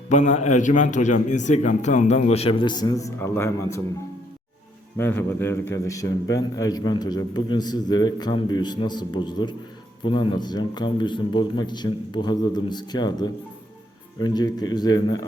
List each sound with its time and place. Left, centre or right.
0.1 s a man's voice: left; by 3.8 s centre
4.9 s a man's voice: centre